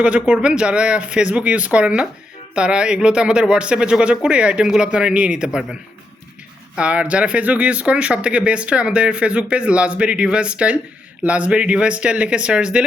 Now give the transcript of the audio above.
যোগাযোগ করবেন। যারা ফেসবুক ইউজ করেন না, তারা এগুলোতে আমাদের হোয়াটসঅ্যাপে যোগাযোগ করে এই আইটেমগুলো আপনারা নিয়ে নিতে পারবেন। আর যারা ফেসবুক ইউজ করেন, সব থেকে বেস্ট হয় আমাদের Facebook page লাসবেরি device style, লাসবেরি device style লিখে সার্চ দিলে।